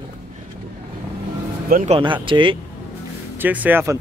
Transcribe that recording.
Vẫn còn hạn chế. Chiếc xe phần.